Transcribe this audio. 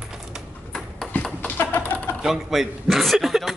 Don't wait. Don't.